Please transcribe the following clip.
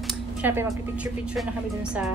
Siyempre, magpipicture-picture na kami dun sa